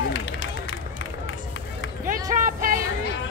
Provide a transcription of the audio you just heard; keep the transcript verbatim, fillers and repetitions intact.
Good try, Peyton.